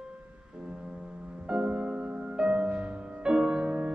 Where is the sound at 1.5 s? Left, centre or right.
Right.